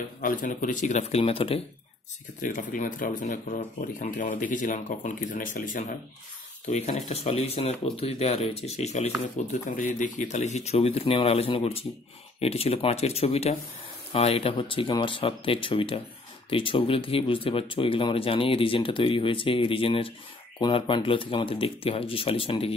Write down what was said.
আলোচনা করেছি গ্রাফিক্যাল মেথডে। সেক্ষেত্রে গ্রাফিক্যাল মেথডে আলোচনা করার পর এখান থেকে আমরা দেখেছিলাম কখন কী ধরনের সলিউশন হয়। তো এখানে একটা সলিউশনের পদ্ধতি দেওয়া রয়েছে, সেই সলিউশনের পদ্ধতি আমরা যদি দেখি তাহলে সেই ছবি দুটো নিয়ে আমরা আলোচনা করছি। এটি ছিল 5-এর ছবিটা আর এটা হচ্ছে কি আমার 7-এর ছবিটা। তো এই ছবিগুলো দেখেই বুঝতে পারছো, এগুলো আমরা জানি এই রিজনটা তৈরি হয়েছে, এই রিজনের কোনার পয়েন্টগুলো থেকে আমাদের দেখতে হয় যে সলিউশনটি।